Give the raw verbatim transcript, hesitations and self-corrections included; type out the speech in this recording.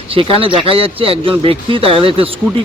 সেখানে দেখা যাচ্ছে একজন ব্যক্তি তাদেরকে স্কুটি।